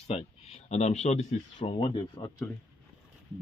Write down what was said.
Side. And I'm sure this is from what they've actually.